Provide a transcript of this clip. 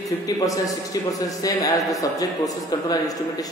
50%, 60% same as the subject process control and instrumentation.